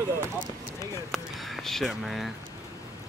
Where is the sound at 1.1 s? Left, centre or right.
Centre.